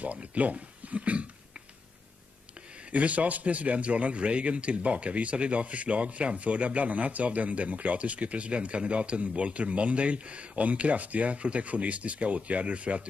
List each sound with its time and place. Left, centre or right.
0.0 s speech: right
2.9 s a man's voice: right